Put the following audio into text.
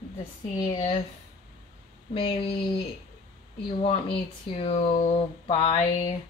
To see if maybe you want me to buy.